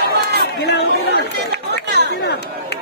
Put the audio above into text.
Okay na, okay na. Okay na.